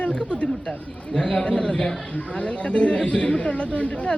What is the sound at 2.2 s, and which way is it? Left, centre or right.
Speech, left.